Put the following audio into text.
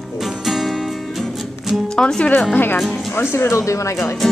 I want to see what it, hang on. I want to see what it'll do when I go like this.